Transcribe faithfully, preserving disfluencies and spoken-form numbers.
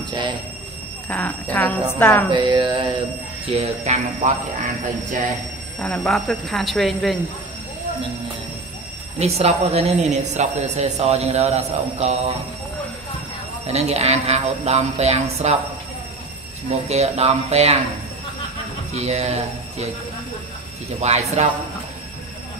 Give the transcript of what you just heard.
ចេះ ខាងខាងស្ដាំ ពេលជាកម្មបទគេអានទៅចេះ ខាងបទទៅខាងឆ្វេងវិញ ហ្នឹងនេះស្រុកគេនេះនេះស្រុកគេសេសជាងរដល់ស្រុកអង្គហើយហ្នឹងគេអានថាឧត្តមពាំងស្រុកឈ្មោះគេឧត្តមពាំងជាជាជាចវាយស្រុក។